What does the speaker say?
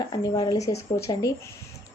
అన్ని వారాలు చేసుకోవచ్చండి.